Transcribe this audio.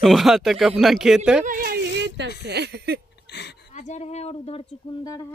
वहाँ तक अपना खेत है, ये तक है। गाजर है और उधर चुकंदर है।